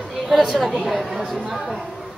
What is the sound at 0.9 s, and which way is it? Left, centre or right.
Speech, centre.